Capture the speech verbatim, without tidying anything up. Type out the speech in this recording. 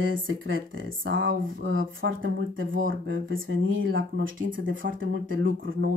Secrete sau uh, foarte multe vorbe, veți veni la cunoștință de foarte multe lucruri.